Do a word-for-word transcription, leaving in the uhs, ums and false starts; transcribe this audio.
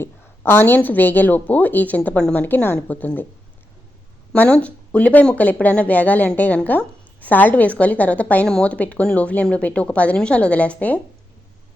Onions వేగేలోపు ఈ చింతపండు మనకి నానిపోతుంది. మనం ఉల్లిపాయ ముక్కలు ఎప్పుడైనా వేగాలి అంటే కనుక సాల్ట్ వేసుకోవాలి. తర్వాత పైన మూత పెట్టుకొని లో ఫ్లేమ్లో పెట్టి ఒక పది నిమిషాలు వదిలేస్తే.